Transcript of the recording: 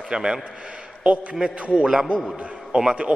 Sakrament och med tålamod om att det.